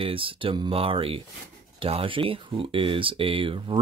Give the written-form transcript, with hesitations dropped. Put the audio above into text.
Is Damari Daji, who is a